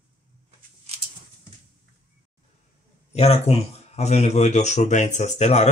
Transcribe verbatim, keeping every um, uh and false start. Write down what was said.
Iar acum avem nevoie de o șurubelniță stelară.